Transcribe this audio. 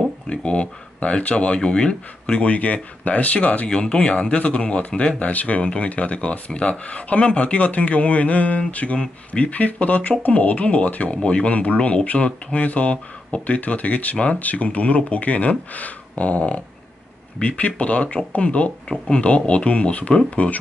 그리고 날짜와 요일, 그리고 이게 날씨가 아직 연동이 안 돼서 그런 것 같은데 날씨가 연동이 돼야 될 것 같습니다. 화면 밝기 같은 경우에는 지금 미핏보다 조금 어두운 것 같아요. 뭐 이거는 물론 옵션을 통해서 업데이트가 되겠지만 지금 눈으로 보기에는 미핏보다 조금 더 어두운 모습을 보여주고.